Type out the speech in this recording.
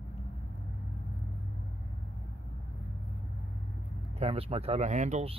Canvas micarta handles.